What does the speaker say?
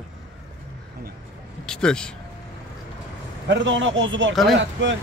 Ikki tish. Bir dona qo'zi bor. Qani?